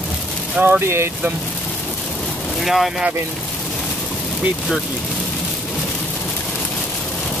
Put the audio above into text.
I already ate them. Now I'm having beef jerky.